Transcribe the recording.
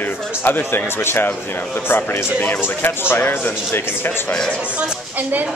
Other things which have, the properties of being able to catch fire, then they can catch fire. And then.